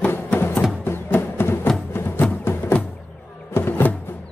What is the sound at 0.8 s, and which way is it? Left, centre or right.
Music, left.